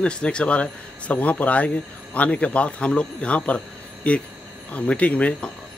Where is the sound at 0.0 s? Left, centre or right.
Centre.